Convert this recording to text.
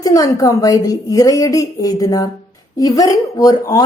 4ஆம் வயதில் இறையடி எய்தினார். இவரின் ஓர்